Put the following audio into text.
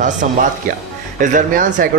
संवाद किया। इस दरमियान सैकड़ों।